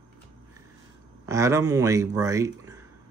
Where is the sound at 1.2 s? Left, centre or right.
Centre.